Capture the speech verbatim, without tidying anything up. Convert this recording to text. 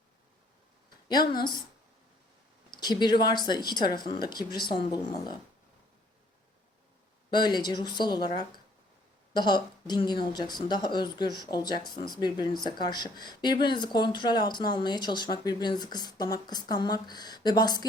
Yalnız kibir varsa iki tarafında kibri son bulmalı. Böylece ruhsal olarak daha dingin olacaksın, daha özgür olacaksınız birbirinize karşı. Birbirinizi kontrol altına almaya çalışmak, birbirinizi kısıtlamak, kıskanmak ve baskı